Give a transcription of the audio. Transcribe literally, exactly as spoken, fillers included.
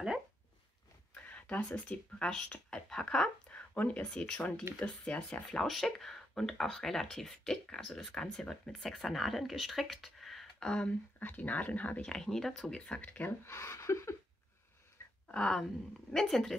Das ist die Brushed Alpaca und ihr seht schon, die ist sehr, sehr flauschig und auch relativ dick. Also das Ganze wird mit sechser Nadeln gestrickt. Ähm, ach, die Nadeln habe ich eigentlich nie dazu gesagt, gell? ähm, Wenn es interessiert,